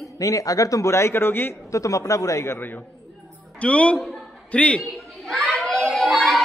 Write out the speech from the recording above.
नहीं नहीं, अगर तुम बुराई करोगी तो तुम अपना बुराई कर रही हो। 2 3।